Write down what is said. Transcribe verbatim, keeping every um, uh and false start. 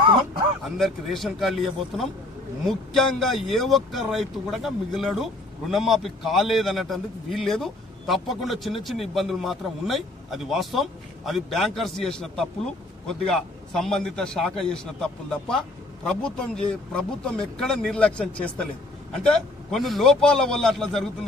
అందరికి రేషన్ కార్డులు ఇవ్వబోతున్నాం. ముఖ్యంగా ఏ ఒక్క రైతు కూడా మిగిలడు, రుణమాఫీ కాలేదన్నటందుకు వీల్లేదు. తప్పకుండా చిన్న చిన్న ఇబ్బందులు మాత్రం ఉన్నాయి, అది వాస్తవం. అది బ్యాంకర్స్ చేసిన తప్పులు, కొద్దిగా సంబంధిత శాఖ చేసిన తప్పులు తప్ప ప్రభుత్వం ప్రభుత్వం ఎక్కడ నిర్లక్ష్యం చేస్తలేదు. అంటే కొన్ని లోపాల వల్ల అట్లా జరుగుతుంది.